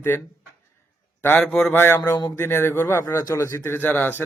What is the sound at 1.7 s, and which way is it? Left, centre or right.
Speech, left.